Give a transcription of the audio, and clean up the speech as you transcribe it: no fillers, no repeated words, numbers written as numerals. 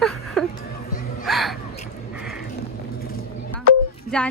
जान।